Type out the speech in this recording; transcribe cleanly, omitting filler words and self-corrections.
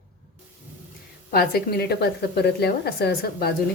5-1 मिनिटं परतल्यावर असं असं बाजूने.